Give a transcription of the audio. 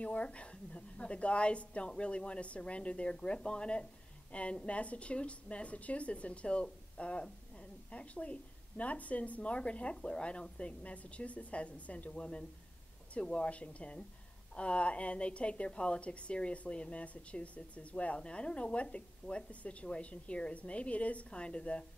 York. The guys don't really want to surrender their grip on it. And Massachusetts until, and actually not since Margaret Heckler, I don't think Massachusetts hasn't sent a woman to Washington. And they take their politics seriously in Massachusetts as well. Now, I don't know what the situation here is. Maybe it is kind of the